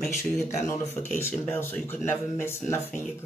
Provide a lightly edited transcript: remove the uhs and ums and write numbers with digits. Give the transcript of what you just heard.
Make sure you hit that notification bell so you could never miss nothing.